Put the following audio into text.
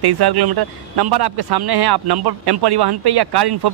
23,000 kilometre. Number आपके सामने है, आप नंबर एम परिवहन पे या कार इन्फो।